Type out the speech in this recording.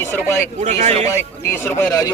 30 रुपये, 30 रुपये, 30 रुपये राजू.